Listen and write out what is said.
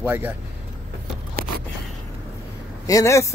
White guy. In essence,